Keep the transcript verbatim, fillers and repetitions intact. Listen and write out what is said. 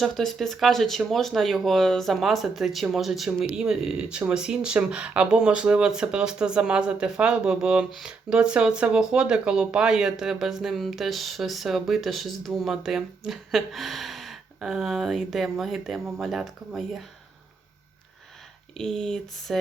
Хтось підскаже, чи можна його замазати, чи може чим, чимось іншим, або, можливо, це просто замазати фарбою, бо доця оце виходить, колупає, треба з ним теж щось робити, щось думати. Е, Йдемо, йдемо, малятко моє. І це.